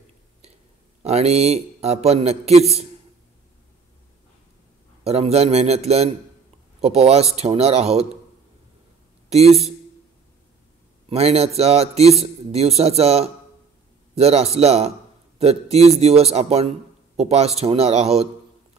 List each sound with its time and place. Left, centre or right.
1.0 s speech: right
5.0 s speech: right
9.3 s speech: right
11.1 s speech: right